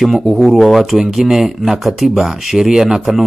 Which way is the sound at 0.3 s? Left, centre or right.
Centre.